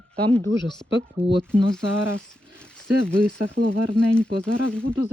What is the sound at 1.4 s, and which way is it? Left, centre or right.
Speech, centre.